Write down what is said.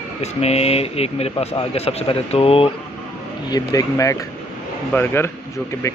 इसमें एक मेरे पास आ गया सबसे पहले तो ये big Mac burger जो कि बिग।